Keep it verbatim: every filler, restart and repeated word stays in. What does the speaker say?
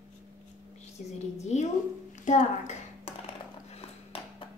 Почти зарядил. Так.